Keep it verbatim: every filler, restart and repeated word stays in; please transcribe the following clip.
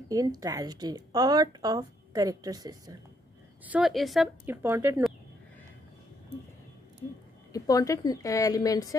In tragedy, art of characterization. So ये सब important important elements है।